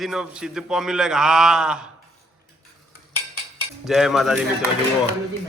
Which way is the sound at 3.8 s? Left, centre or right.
Centre.